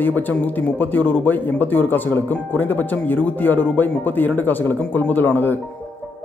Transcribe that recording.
அதிகபட்சம் 131 ரூபாய் 81 காசுகளுக்கும் குறைந்தபட்சம் 26 ரூபாய் 32 காசுகளுக்கும் கொள்முதலானது.